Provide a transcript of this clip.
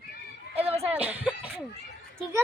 এই যে। ঠিক।